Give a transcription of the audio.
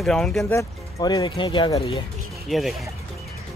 Ground के अंदर और ये देखें क्या कर रही है, ये देखें।